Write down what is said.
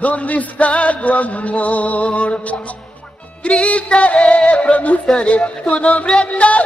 ¿Dónde está tu amor? Gritaré, pronunciaré tu nombre hasta